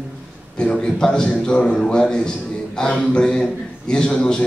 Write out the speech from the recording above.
pero que esparce en todos los lugares hambre, y eso no se